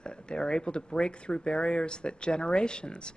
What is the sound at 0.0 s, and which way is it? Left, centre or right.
Speech, left.